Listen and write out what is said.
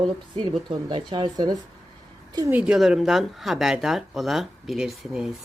Olup zil butonunu da açarsanız tüm videolarımdan haberdar olabilirsiniz.